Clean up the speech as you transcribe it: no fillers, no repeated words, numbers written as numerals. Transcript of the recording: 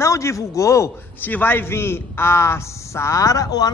Não divulgou se vai vir a Sara ou a